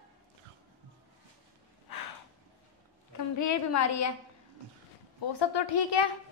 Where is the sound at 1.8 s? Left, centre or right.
Left.